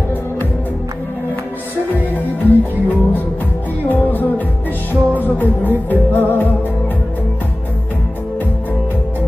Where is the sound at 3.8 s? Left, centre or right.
Left.